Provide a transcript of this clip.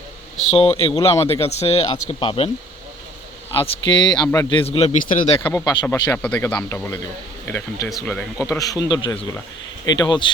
So এগুলো আমাদের কাছে আজকে পাবেন। আজকে আমরা ড্রেসগুলো বিস্তারিত দেখাবো, পাশাপাশি আপনাদেরকে দামটা বলে দেবো। এই দেখেন ড্রেসগুলো, দেখেন কতটা সুন্দর ড্রেসগুলো। এটা হচ্ছে।